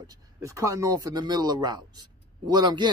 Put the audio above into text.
It's cutting off in the middle of routes. What I'm getting